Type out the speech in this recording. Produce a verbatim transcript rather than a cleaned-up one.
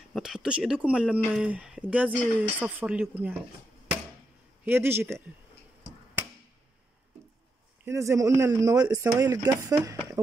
ما تحطوش أيديكم الا لما الجهاز يصفر ليكم يعني، هي digital. هنا زي ما قلنا المواد السوائل الجافه.